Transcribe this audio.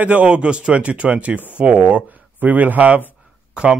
The August 2024, we will have come